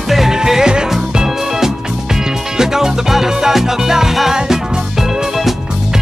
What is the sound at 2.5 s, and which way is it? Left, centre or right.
Music, centre.